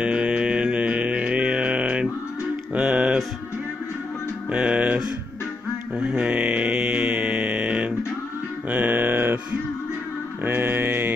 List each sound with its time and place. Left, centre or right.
0.0 s mantra: centre
2.7 s music: centre
4.5 s music: centre
5.9 s mantra: right
8.6 s music: right
10.4 s mantra: right